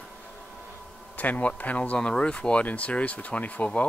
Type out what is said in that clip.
10 watt panels on the roof, wired in series for 24 volt.